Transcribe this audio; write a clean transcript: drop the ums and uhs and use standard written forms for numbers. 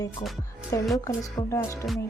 ತೆಳ್ಳಗೆ ಕಲಿಸ್ಕೊಂಡ್ರೆ ಅಷ್ಟು.